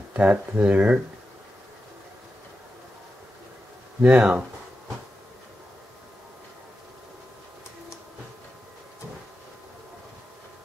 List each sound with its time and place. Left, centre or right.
0.1 s speech: centre
4.0 s speech: centre